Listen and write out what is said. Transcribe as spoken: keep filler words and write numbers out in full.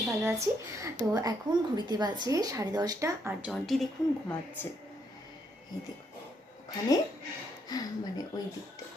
ভালো আছি। তো এখন ঘড়িতে বাজে সাড়ে দশটা, আর জন্টি দেখুন ঘুমাচ্ছে। এই দেখুন ওখানে, মানে ওই দিকটা।